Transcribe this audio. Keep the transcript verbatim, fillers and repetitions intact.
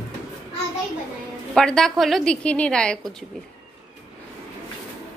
आधा ही बनाया। पर्दा खोलो, दिख ही नहीं रहा है कुछ भी।